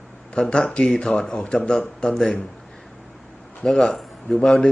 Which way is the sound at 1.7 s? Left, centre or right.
Centre.